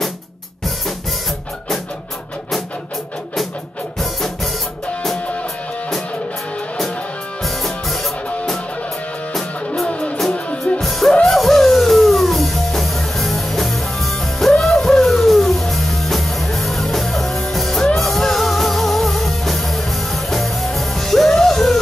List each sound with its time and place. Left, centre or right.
7.4 s music: centre
9.8 s music: left
10.8 s music: centre